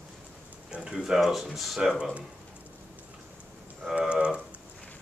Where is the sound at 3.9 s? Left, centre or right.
Right.